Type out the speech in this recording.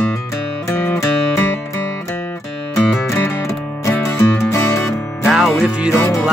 Now if you don't